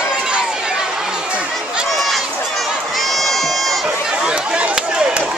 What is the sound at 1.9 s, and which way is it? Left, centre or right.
Run, centre.